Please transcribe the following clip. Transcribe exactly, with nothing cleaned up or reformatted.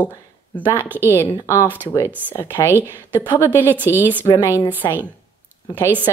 back in afterwards, okay? The probabilities remain the same, okay? So